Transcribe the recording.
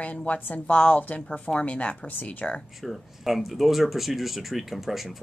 And what's involved in performing that procedure? Sure. Those are procedures to treat compression.